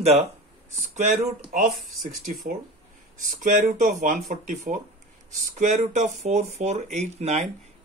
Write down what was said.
The square root of 64, square root of 144, square root of 4489.